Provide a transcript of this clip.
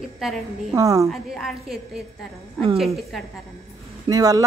ఇస్తారండి. అది వాళ్ళ చేతితో ఇస్తారు, అది చెట్టుకి కడతారన్నమాట. నీ వల్ల.